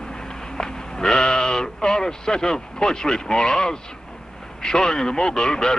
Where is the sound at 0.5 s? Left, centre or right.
Left.